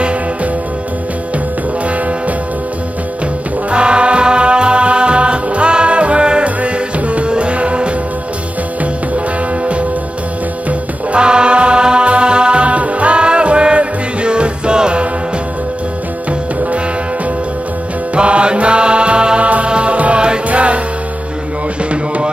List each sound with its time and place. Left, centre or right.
3.7 s music: right
10.7 s music: right
18.1 s music: right